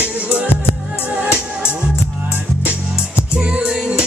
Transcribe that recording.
No time. Killing.